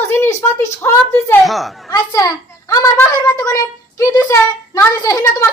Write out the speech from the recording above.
জিনিসপাতি সব দিছে। হ্যাঁ। আচ্ছা, আমার বাপের বাড়িতে কোনে কি দিছে না দিছে হিনা তোমার।